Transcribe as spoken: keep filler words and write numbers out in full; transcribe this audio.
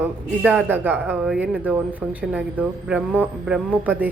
ಇದಾದಾಗ, ಏನದು ಒಂದು ಫಂಕ್ಷನ್ ಆಗಿದ್ದು, ಬ್ರಹ್ಮ ಬ್ರಹ್ಮೋಪದೇಶ.